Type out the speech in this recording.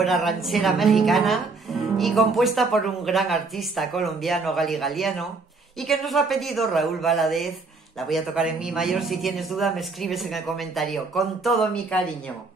Una ranchera mexicana y compuesta por un gran artista colombiano, Galy Galiano, y que nos la ha pedido Raúl Valadez. La voy a tocar en mi mayor. Si tienes duda me escribes en el comentario, con todo mi cariño.